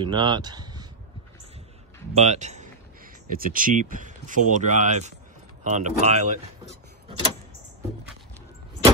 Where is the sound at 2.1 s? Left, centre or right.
Right.